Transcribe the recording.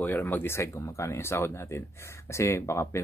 Employer ang mag-decide kung magkano yung sahod natin. Kasi baka